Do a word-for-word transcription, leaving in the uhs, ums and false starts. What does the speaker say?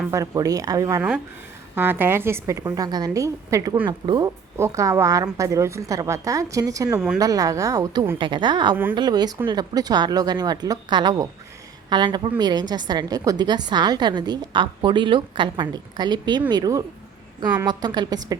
సాంబార్ పొడి అవి మనం తయారు చేసి పెట్టుకుంటాం కదండి. పెట్టుకున్నప్పుడు ఒక వారం పది రోజుల తర్వాత చిన్న చిన్న ఉండల్లాగా అవుతూ ఉంటాయి కదా. ఆ ఉండలు వేసుకునేటప్పుడు చారులో కానీ వాటిలో కలవు. అలాంటప్పుడు మీరు ఏం చేస్తారంటే కొద్దిగా సాల్ట్ అనేది ఆ పొడిలో కలపండి. కలిపి మీరు మొత్తం కలిపేసి పెట్టు.